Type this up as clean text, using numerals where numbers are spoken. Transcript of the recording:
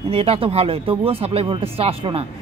কিন্তু এটা তো ভালোই, তবুও সাপ্লাই ভোল্টেজটা আসলো না।